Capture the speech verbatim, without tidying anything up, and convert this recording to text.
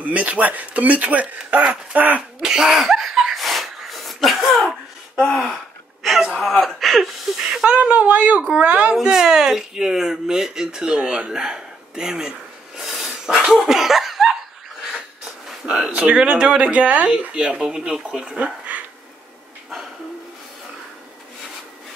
Mitt's wet. The mitt's wet. Ah, ah, ah. Ah, that was hot. I don't know why you grabbed Don't it. Stick your mitt into the water. Damn it. Right, so You're gonna do it again? Yeah, but we'll do it quicker.